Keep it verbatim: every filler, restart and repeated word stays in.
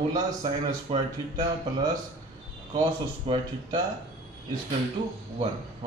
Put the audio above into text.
Formula sine square theta plus cos square theta equal to one.